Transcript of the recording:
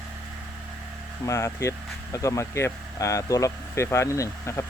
มา test แล้วก็มาแก้ตัวล็อกไฟฟ้านิดหนึ่งนะครับ